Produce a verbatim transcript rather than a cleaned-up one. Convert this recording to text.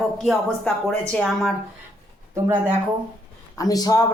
কি অবস্থা করেছে আমার, তোমরা দেখো। আমি সব।